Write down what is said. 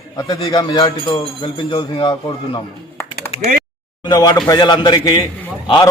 అత్యధిక మెజార్టీతో గెలిపించవలసిందిగా కోరుతున్నాము. వార్డు ప్రజలందరికీ.